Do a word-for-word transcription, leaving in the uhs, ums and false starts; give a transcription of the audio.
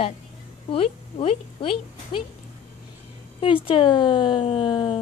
Uy, uy, uy, uy. Where's the...